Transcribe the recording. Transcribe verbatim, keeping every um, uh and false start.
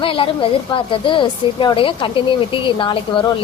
எல்லாரும் எதிர்பார்த்தது சீரியலோடைய கண்டினியூவிட்டி நாளைக்கு வரும்.